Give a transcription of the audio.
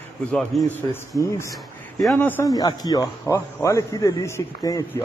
Os ovinhos fresquinhos. E a nossa aqui, ó, olha que delícia que tem aqui, ó.